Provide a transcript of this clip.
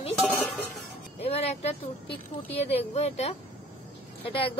এবার একটা টুথপিক ফুটিয়ে দেখবো এটা একদম।